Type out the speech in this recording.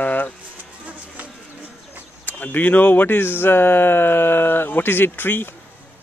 Do you know what is a tree?